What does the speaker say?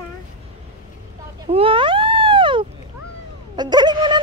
Wow! Ang galing mo na.